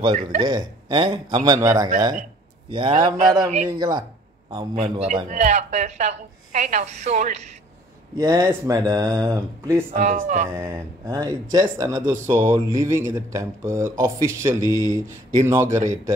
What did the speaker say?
பார்க்குறதுக்கு? அம்மன் வராங்க. ஏன் மேடம் நீங்களா? அம்மன் வராங்க. அப்ப some kind of souls. Yes, madam. Please understand. It's just another soul living in the temple, officially inaugurated.